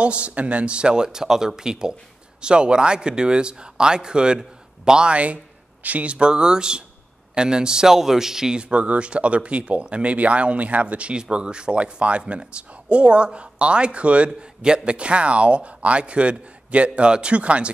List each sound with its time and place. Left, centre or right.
0.0 s speech: right